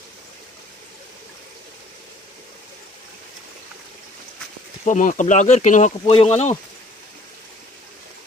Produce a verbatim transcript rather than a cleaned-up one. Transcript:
Ito po mga ka-vlogger, kinuha ko po yung ano.